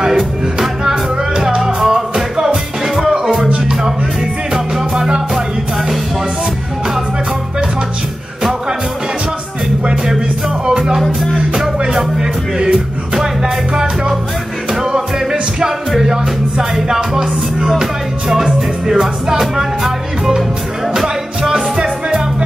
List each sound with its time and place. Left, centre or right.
0.0 s music: right
2.0 s music: centre
3.4 s music: right
4.6 s music: centre
10.6 s music: right
12.2 s music: right
16.8 s music: centre
18.9 s music: centre